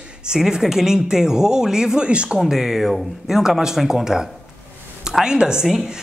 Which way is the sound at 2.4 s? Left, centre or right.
Centre.